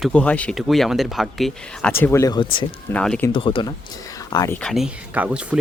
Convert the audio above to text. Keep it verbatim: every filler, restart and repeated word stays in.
যেটুকু হয় সেটুকুই আমাদের ভাগ্যে আছে বলে হচ্ছে, নাহলে কিন্তু হতো না। আর এখানে কাগজ ফুলের।